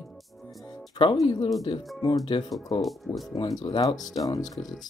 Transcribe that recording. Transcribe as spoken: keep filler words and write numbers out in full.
It's probably a little dif- more difficult with ones without stones because it's